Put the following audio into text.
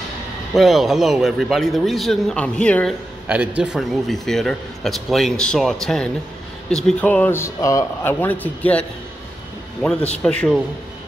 Well, hello everybody. The reason I'm here at a different movie theater that's playing Saw 10 is because I wanted to get one of the special